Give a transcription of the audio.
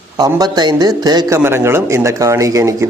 55 தேக்க மரங்களும் இந்த காணிக்கு நிற்குது.